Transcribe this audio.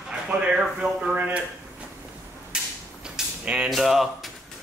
I put an air filter in it, and